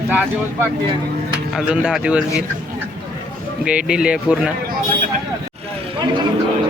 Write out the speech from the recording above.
10 दिवस बाकी आहे. अजून 10 दिवस घेईल. गाई ढिली आहे पूर्ण.